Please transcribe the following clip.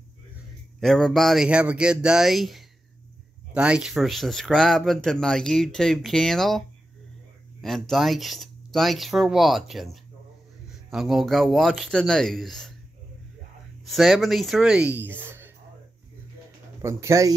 Everybody have a good day. Thanks for subscribing to my YouTube channel. And thanks for watching. I'm going to go watch the news. 73s from KERA.